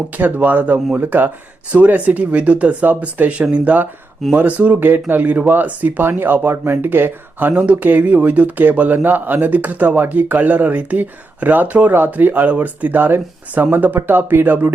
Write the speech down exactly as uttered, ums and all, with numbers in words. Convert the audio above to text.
ಮುಖ್ಯ ದ್ವಾರದ ಮೂಲಕ ಸೂರ್ಯ ಸಿಟಿ ವಿದ್ಯುತ್ ಸಬ್ ಸ್ಟೇಷನ್ನಿಂದ ಮರಸೂರು ಗೇಟ್ನಲ್ಲಿರುವ ಸಿಪಾನಿ ಅಪಾರ್ಟ್ಮೆಂಟ್ಗೆ ಹನ್ನೊಂದು ಕೆವಿ ವಿದ್ಯುತ್ ಕೇಬಲ್ ಅನ್ನು ಅನಧಿಕೃತವಾಗಿ ಕಳ್ಳರ ರೀತಿ ರಾತ್ರೋರಾತ್ರಿ ಅಳವಡಿಸುತ್ತಿದ್ದಾರೆ. ಸಂಬಂಧಪಟ್ಟ ಪಿಡಬ್ಲ್ಯೂಡಿ.